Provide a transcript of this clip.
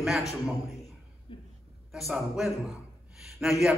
Matrimony. That's out of wedlock. Now you have